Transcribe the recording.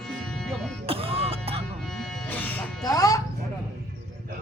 பக்தா.